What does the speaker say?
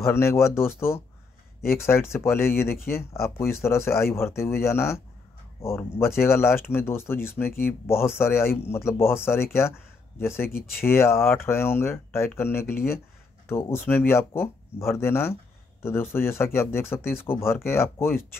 भरने के बाद दोस्तों एक साइड से पहले ये देखिए आपको इस तरह से आई भरते हुए जाना है और बचेगा लास्ट में दोस्तों, जिसमें कि बहुत सारे आई, मतलब बहुत सारे क्या, जैसे कि 6 या 8 रहे होंगे टाइट करने के लिए, तो उसमें भी आपको भर देना है। तो दोस्तों जैसा कि आप देख सकते हैं इसको भर के आपको इस